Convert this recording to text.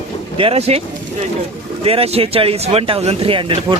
1300, 1340, 1340.